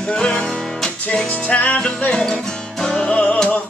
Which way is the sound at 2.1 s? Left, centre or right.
Centre.